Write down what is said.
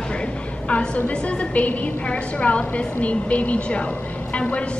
So this is a baby Parasaurolophus named Baby Joe. And what is